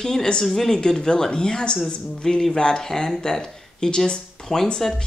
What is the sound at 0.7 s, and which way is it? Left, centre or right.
Speech, centre.